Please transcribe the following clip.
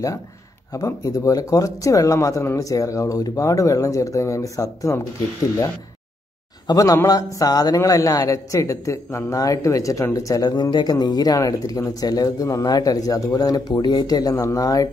അപ്പം ഇതുപോലെ കുറച്ച് വെള്ളം മാത്രം നിങ്ങൾ ചേർക്കാവുള്ളൂ. ഒരുപാട് വെള്ളം ചേർത്ത് കഴിഞ്ഞാൽ അതിന്റെ സത്ത് നമുക്ക് കിട്ടില്ല. അപ്പോൾ നമ്മൾ ആ സാധനങ്ങളെല്ലാം അരച്ചെടുത്ത് നന്നായിട്ട് വെച്ചിട്ടുണ്ട്. ചിലതിന്റെയൊക്കെ നീരാണ് എടുത്തിരിക്കുന്നത്, ചിലത് നന്നായിട്ട് അരച്ച്, അതുപോലെ തന്നെ പൊടിയായിട്ടെല്ലാം നന്നായിട്ട്.